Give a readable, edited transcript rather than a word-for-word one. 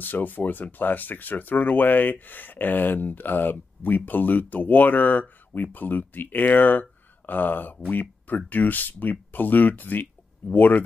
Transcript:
So forth, and plastics are thrown away, and we pollute the water, we pollute the air, we pollute the water.